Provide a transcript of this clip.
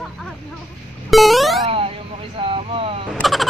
Ayaw makisama.